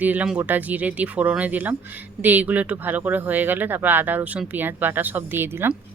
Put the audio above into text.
দিলাম গোটা জিরে, দিয়ে ফোড়নে দিলাম। দিয়ে এইগুলো একটু ভালো করে হয়ে গেলে তারপর আদা রসুন পেঁয়াজ বাটা সব দিয়ে দিলাম।